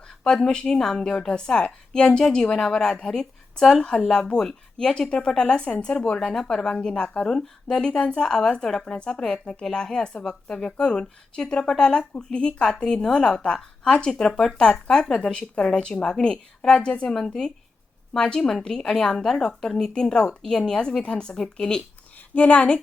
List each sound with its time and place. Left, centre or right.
0.7 s a woman's voice: centre
5.8 s speech: left
6.1 s a woman's voice: centre
22.4 s a woman's voice: left